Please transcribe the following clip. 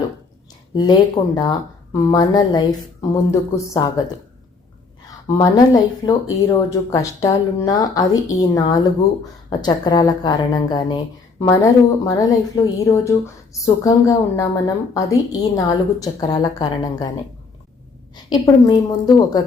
లేకుండా మన లైఫ్ ముందుకు సాగదు. మన లైఫ్లో ఈరోజు కష్టాలున్నా అది ఈ నాలుగు చక్రాల కారణంగానే. మన లైఫ్లో ఈరోజు సుఖంగా ఉన్నా మనం, అది ఈ నాలుగు చక్రాల కారణంగానే. ఇప్పుడు మీ ముందు ఒక